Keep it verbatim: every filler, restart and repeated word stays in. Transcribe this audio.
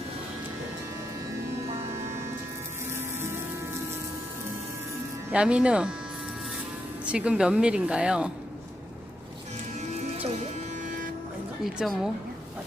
야민우, 지금 몇 밀인가요? 일 점 오? 아닌가? 일 점 오?